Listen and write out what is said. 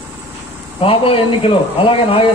కాబోయే ఎన్నికలు అలాగే.